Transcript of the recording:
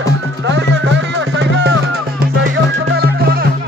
धैर्य, धैर्य, संयम, संयम सुद्धा लागतो बघा.